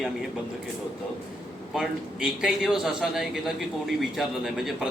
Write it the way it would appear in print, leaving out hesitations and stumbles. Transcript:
आम्ही हे बंद केलं होतं, पण एकही दिवस असा नाही गेला की कोणी विचारलं नाही. म्हणजे.